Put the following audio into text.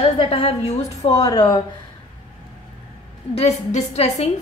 That I have used for distressing.